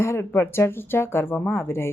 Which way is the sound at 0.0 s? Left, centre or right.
Left.